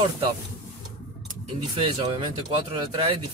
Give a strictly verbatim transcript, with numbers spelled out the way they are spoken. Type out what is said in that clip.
Porta. In difesa ovviamente quattro tre tre.